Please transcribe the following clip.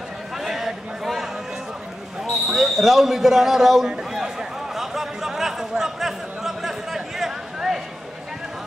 राहुल इधर आना, राहुल।